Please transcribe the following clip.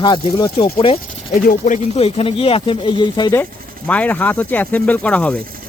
হাত যেগুলো হচ্ছে ওপরে, এই যে ওপরে কিন্তু এইখানে গিয়ে এই সাইডে মায়ের হাত হচ্ছে অ্যাসেম্বল করা হবে।